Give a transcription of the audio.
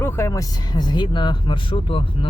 Рухаємось згідно маршруту.